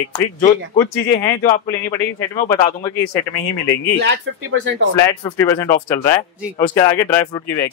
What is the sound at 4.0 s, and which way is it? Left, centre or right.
Speech, right.